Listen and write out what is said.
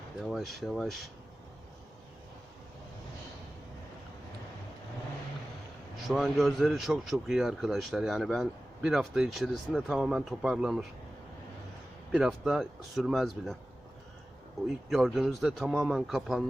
Yavaş yavaş. Şu an gözleri çok çok iyi arkadaşlar. Yani ben bir hafta içerisinde tamamen toparlanır. Bir hafta sürmez bile. O ilk gördüğünüzde tamamen kapandı.